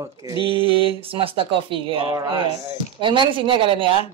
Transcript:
Di Semesta Coffee ya. Alright. Main-main sini ya kalian ya.